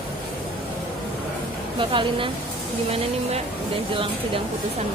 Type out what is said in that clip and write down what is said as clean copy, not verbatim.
Mbak Kalina, gimana nih Mbak? Udah jelang sidang putusan.